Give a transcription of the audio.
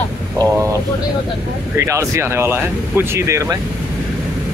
और इटारसी आने वाला है कुछ ही देर में।